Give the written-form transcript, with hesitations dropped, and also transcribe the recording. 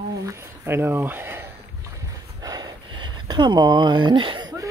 I know. Come on.